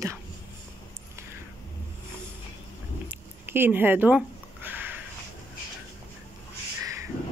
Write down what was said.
كاين هادو.